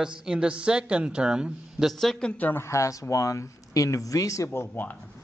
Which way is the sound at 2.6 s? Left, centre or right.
Left.